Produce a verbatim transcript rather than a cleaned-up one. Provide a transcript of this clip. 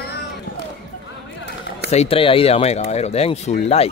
seis tres ahí de Amé, caballero. Dejen su like.